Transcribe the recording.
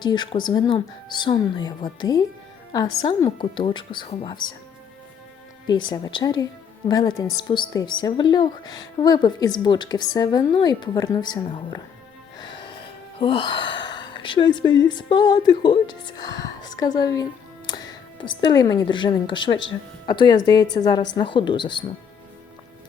Діжку з вином сонної води, а сам у куточку сховався. Після вечері велетень спустився в льох, випив із бочки все вино і повернувся на гору. Ох, щось мені спати хочеться, сказав він. Постели мені, дружинонько, швидше, а то я, здається, зараз на ходу засну.